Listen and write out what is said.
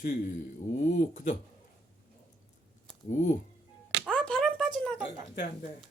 오, 크다. 오. 아, 바람 빠져나간다. 안 돼, 안 돼.